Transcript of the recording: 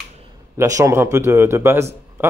La chambre un peu de base. Ah,